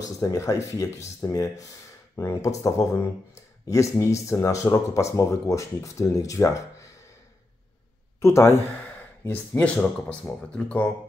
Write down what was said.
W systemie HiFi, jak i w systemie podstawowym jest miejsce na szerokopasmowy głośnik w tylnych drzwiach. Tutaj jest nie szerokopasmowy, tylko